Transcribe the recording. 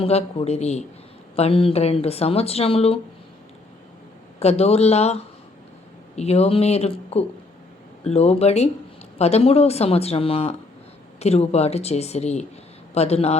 కూడిరి. 12 సంవత్సరములు కదొర్లాయోమెరుకు లోబడి 13వ సంవత్సరమున తిరుగుబాటు చేసిరి.